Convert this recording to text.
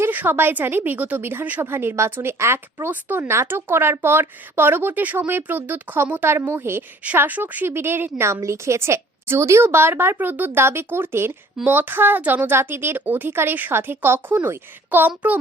সবাই জানে বিগত বিধানসভা নির্বাচনে এক প্রস্ত নাটক করার পর পরবর্তী সময়ে প্রদ্যুৎ ক্ষমতার মোহে শাসক শিবিরের নাম লিখিয়েছে। যদিও বারবার প্রদ্যুৎ দাবি করতেন মথা জনজাতিদের অধিকারের সাথে কখনোই।